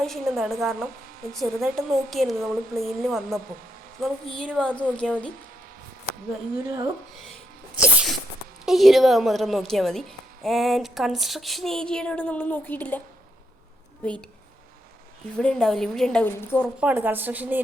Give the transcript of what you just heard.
ആവശ്യമില്ലെന്നാണ്. കാരണം ഞാൻ ചെറുതായിട്ട് നോക്കിയായിരുന്നു നമ്മൾ പ്ലെയിനിൽ വന്നപ്പോൾ. നമുക്ക് ഈ ഒരു ഭാഗത്ത് നോക്കിയാൽ മതി. ഈ ഒരു ഭാഗം മാത്രം നോക്കിയാൽ മതി. ആൻഡ് കൺസ്ട്രക്ഷൻ ഏരിയയുടെ അവിടെ നമ്മൾ നോക്കിയിട്ടില്ല. വെയിറ്റ്, ഇവിടെ ഉണ്ടാവില്ല, ഇവിടെ ഉണ്ടാവില്ല, എനിക്ക് ഉറപ്പാണ് കൺസ്ട്രക്ഷൻ.